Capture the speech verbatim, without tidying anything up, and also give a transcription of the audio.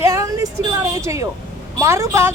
ജേർണലിസ്റ്റുകളാണെങ്കിൽ ചെയ്യോ? മറുഭാഗം.